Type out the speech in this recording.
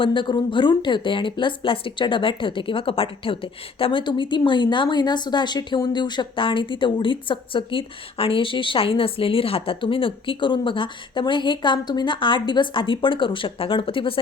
बंद करून भरून ठेवते आणि प्लस प्लास्टिकच्या डब्यात ठेवते किंवा कपाटात ठेवते. त्यामुळे तुम्ही ती महिना महिनासुद्धा अशी ठेवून देऊ शकता आणि ती तेवढीच चकचकीत आणि अशी शाईन असलेली राहतात. तुम्ही नक्की करून बघा. त्यामुळे हे काम तुम्ही ना 8 दिवस आधी पण करू शकता. गणपती.